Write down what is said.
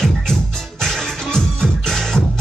(no speech)